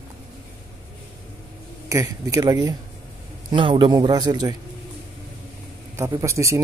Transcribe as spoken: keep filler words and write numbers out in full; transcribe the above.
Oke, dikit lagi. Nah, udah mau berhasil coy. Tapi pas di sini.